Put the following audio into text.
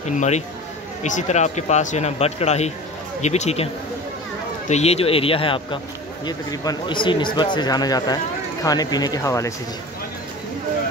इन मरी। इसी तरह आपके पास जो है ना बट कढ़ाई, ये भी ठीक है। तो ये जो एरिया है आपका, ये तकरीबन इसी निस्बत से जाना जाता है खाने पीने के हवाले से जी।